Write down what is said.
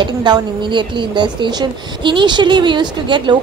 Getting down immediately in the station. Initially, we used to get local.